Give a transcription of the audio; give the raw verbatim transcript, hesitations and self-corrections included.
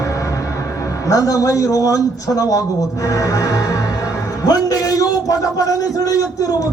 ನನ್ನ ಮೈ ರೋಮಾಂಚನವಾಗುವುದು, ಮಂಡಿಗೆಯು ಪಟಪಟನೆ ಸಿಡಿಯುತ್ತಿರುವುದು.